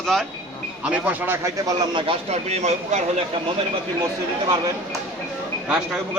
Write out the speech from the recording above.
যায়। আমি পয়সাটা খাইতে পারলাম না, গাছটার বিনিময় উপকার হলে একটা মোমের বাতি মসজিদ দিতে পারবেন। গাছটা উপকার।